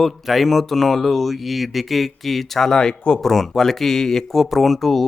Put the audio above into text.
Time అవుతున్న వాళ్ళు ఈ డికేకి చాలా ఎక్కువ ప్రోన్, వాళ్ళకి ఎక్కువ ప్రోన్ టు.